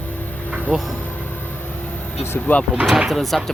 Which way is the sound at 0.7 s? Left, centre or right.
Centre.